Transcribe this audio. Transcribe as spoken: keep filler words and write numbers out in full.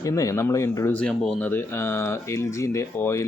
ഇന്ന് നമ്മൾ ഇൻട്രൊഡ്യൂസ് ചെയ്യാൻ പോകുന്നത് എൽ ജീന്റെ ഓയിൽ.